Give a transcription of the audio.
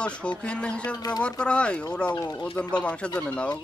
শৌখিন হিসেবে ব্যবহার করা হয়, ওরা ওজন বা মাংসের জন্য না।